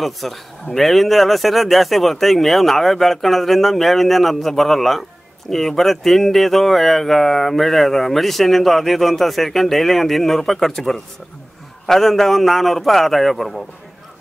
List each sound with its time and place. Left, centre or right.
0.0 s speech: centre